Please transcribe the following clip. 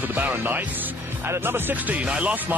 For the Barron Knights. And at number 16, I Lost My